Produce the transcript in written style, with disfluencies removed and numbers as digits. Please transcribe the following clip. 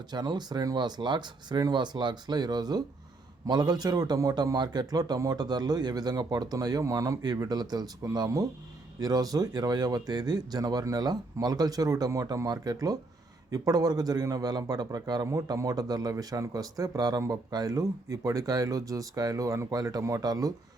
Channel Srinivas lakhs. Srinivas లాక్స్లో ఈరోజు మొలకల చెరువు టమోటా మార్కెట్లో టమోటా ధరలు ఏ విధంగా పడుతున్నాయో మనం ఈ వీడియోలో తెలుసుకుందాము. ఈరోజు 20వ తేదీ జనవరి నెల. మొలకల చెరువు టమోటా మార్కెట్లో ఇప్పటి వరకు జరిగిన వేలంపాట ప్రకారము టమోటా ధరల విషయానికి వస్తే ప్రారంభ కాయలు, ఈ పొడికాయలు, జ్యూస్ కాయలు, అన్క్వాలి టమోటాలు.